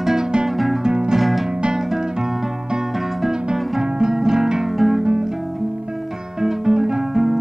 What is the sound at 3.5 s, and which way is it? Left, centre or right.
Music, right.